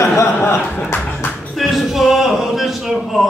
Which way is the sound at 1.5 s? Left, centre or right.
Centre.